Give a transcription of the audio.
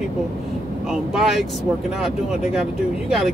People on bikes, working out, doing what they got to do. You got to